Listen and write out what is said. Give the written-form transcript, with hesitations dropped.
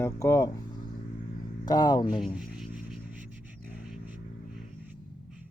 แล้วก็ 91